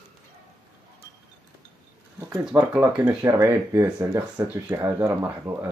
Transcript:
وكاين تبارك الله كاينه شي 40 pièce، اللي خصاتو شي حاجة راه مرحبا.